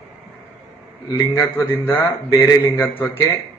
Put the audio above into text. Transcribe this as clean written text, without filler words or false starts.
ಲಿಂಗತ್ವದಿಂದ ಬೇರೆ ಲಿಂಗತ್ವಕ್ಕೆ.